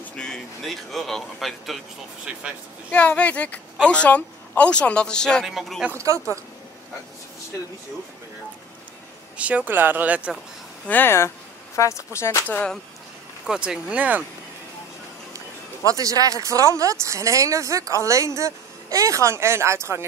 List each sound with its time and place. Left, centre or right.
0.0 s speech: centre
2.9 s speech: centre
5.5 s speech: centre
9.4 s speech: centre
10.9 s speech: left
13.5 s speech: centre
15.9 s speech: right